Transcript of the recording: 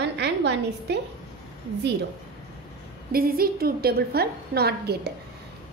And 1 ఇస్తే 0. This is the truth table for NOT gate.